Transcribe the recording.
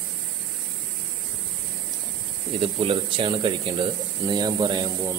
ഇത് പുലർച്ചെയാണ് കഴിക്കേണ്ടത്. ഇന്ന് ഞാൻ പറയാൻ പോകുന്നത്.